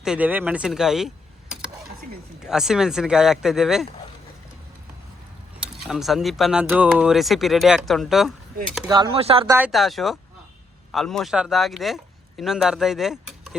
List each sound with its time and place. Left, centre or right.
0.0 s speech: centre
5.8 s speech: centre
8.9 s speech: centre
9.6 s speech: centre